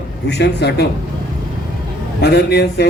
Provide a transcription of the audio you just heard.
भूषण साटम, आदरणीय सौ.